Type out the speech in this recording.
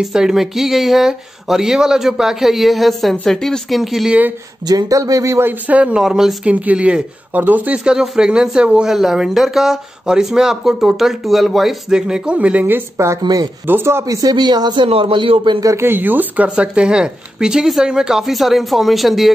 इस साइड में की गई है। और ये वाला जो पैक है ये है सेंसिटिव स्किन के लिए, gentle baby wipes है नॉर्मल स्किन के लिए। और दोस्तों इसका जो फ्रेग्रेंस है वो है लैवेंडर का और इसमें आपको टोटल 12 वाइप्स देखने को मिलेंगे इस पैक में। दोस्तों आप इसे भी यहाँ से नॉर्मली ओपन करके यूज कर सकते हैं। पीछे की साइड में काफी सारे इंफॉर्मेशन दिए।